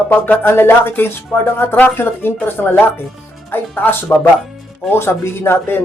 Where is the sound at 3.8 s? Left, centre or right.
Left.